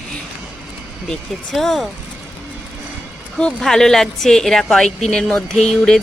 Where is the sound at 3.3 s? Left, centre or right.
Centre.